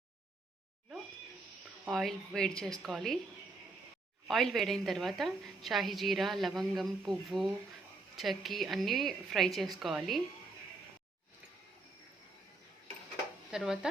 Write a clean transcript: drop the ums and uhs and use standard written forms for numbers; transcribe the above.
Oil వేడి చేసుకోవాలి. Oil వేడైన తర్వాత షాహీ జీరా, లవంగం, పువ్వు, చక్కి అన్నీ ఫ్రై చేసుకోవాలి. తర్వాత.